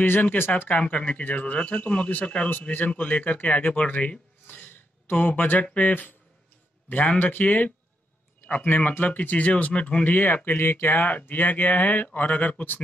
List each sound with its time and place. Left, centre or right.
0.0 s speech: left
4.5 s speech: left